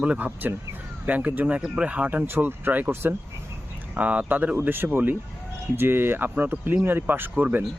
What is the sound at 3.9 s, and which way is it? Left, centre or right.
Speech, centre.